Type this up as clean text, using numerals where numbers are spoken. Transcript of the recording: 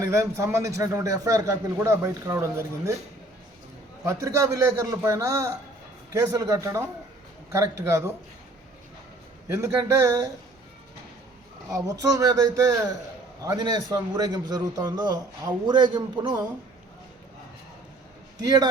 దానికి సంబంధించినటువంటి ఎఫ్ఐఆర్ కాపీలు కూడా బయటకు రావడం జరిగింది. పత్రికా విలేకరుల పైన కేసులు కట్టడం కరెక్ట్ కాదు. ఎందుకంటే ఆ ఉత్సవం ఏదైతే ఆంజనేయ స్వామి ఊరేగింపు జరుగుతుందో ఆ ఊరేగింపును తీయడానికి.